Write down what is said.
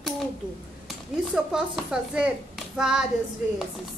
Tudo. Isso eu posso fazer várias vezes.